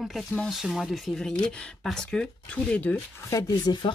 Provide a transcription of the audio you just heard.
Complètement ce mois de février parce que tous les deux, vous faites des efforts.